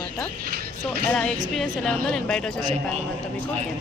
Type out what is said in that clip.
So ఎలా experience ఎలా ఉందో నేను బయట వచ్చి చెప్పాను అనమాట మీకు. ఓకే.